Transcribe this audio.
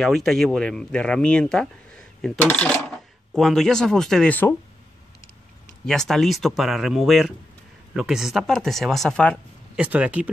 Ahorita llevo de herramienta. Entonces, cuando ya zafa usted eso, ya está listo para remover lo que es esta parte. Se va a zafar esto de aquí.